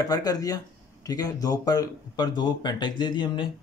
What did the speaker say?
Cutwork कर दिया, ठीक है। दो पर ऊपर दो पेंटेक्स दे दिए हमने।